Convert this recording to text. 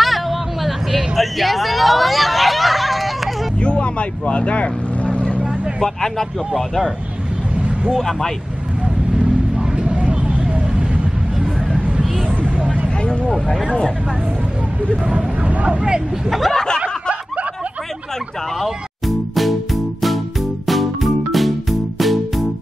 Dalawang malaki. Yes, dalawang malaki! You are my brother, but I'm not your brother. Who am I? Kaya mo, kaya mo. A friend. Friend lang daw.